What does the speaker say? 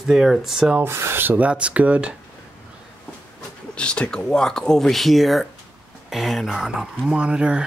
There itself, so that's good. Just take a walk over here and on a monitor.